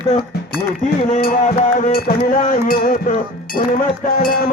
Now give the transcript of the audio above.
नीतीने वागावे कमी नाही होत, उन्मत्ताला.